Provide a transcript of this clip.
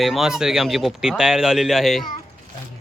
मस्त आमची पोपटी तयार झालेली आहे.